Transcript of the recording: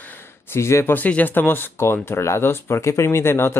Si de por sí ya estamos controlados, ¿por qué permiten a otras